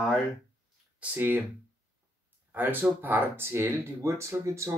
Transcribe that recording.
Mal c. Also partiell die Wurzel gezogen.